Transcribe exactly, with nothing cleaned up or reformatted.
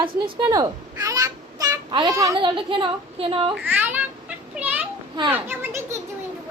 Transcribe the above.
আসনিস কেন? আগে ঠান্ডা জলটা খেয়ে নাও, খেয়ে নাও। হ্যাঁ।